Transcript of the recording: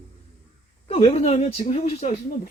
그러니까 왜 그러냐면 지금 해보셨죠 아시지만.